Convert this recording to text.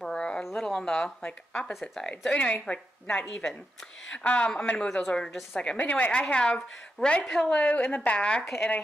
We're a little on the like opposite side. So anyway, like not even. I'm gonna move those over in just a second. But anyway, I have red pillow in the back, and I